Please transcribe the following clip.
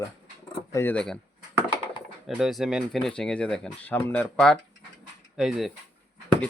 এই যে দেখেন, এটা হচ্ছে মেন ফিনিশিং। এই যে দেখেন সামনের পার্ট, এই যে।